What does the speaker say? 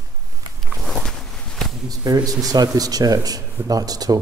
Any spirits inside this church would like to talk.